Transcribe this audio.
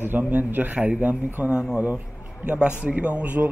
ایران میان اینجا خریدم می‌کنن. حالا یا بستگی به اون ذوق.